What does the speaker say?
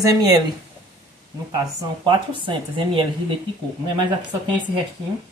Ml. No caso são 400 ml de leite de coco, né? Mas aqui só tem esse restinho.